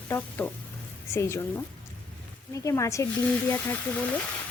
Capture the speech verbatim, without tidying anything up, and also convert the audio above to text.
টক তো সেই জন্য। অনেকে মাছের ডিম দেওয়া থাকে বলে।